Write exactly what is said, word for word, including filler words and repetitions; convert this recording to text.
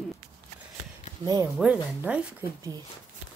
Man, where that knife could be.